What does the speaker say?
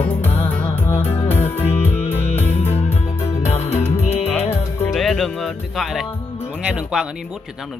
Mà tìm nằm nghe. Đấy là đường điện thoại này. Muốn nghe đường quang ấn input chuyển sang đường.